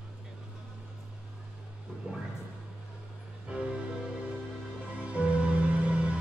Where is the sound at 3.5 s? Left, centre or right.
Right.